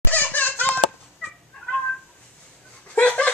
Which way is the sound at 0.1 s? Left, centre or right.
Left.